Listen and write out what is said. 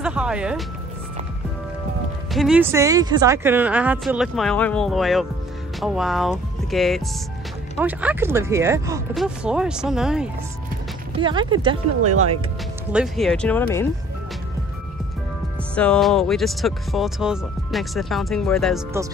The highest. Can you see? Because I couldn't, I had to lift my arm all the way up. Oh wow, the gates. I wish I could live here. Oh, look at the floor, it's so nice. But yeah, I could definitely like live here, do you know what I mean? So we just took photos next to the fountain where there's those